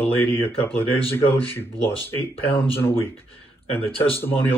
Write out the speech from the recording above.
A lady a couple of days ago, she lost 8 pounds in a week, and the testimonial.